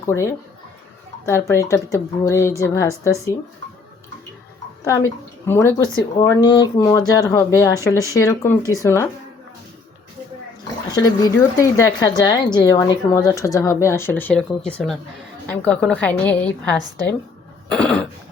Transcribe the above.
করে তারপরে এটা ভিতরে ভরে যে ভাজতাছি। তো আমি মনে করছি অনেক মজার হবে, আসলে সেরকম কিছু না। আসলে ভিডিওতেই দেখা যায় যে অনেক মজা টজা হবে, আসলে সেরকম কিছু না। আমি কখনো খাইনি, এই ফার্স্ট টাইম।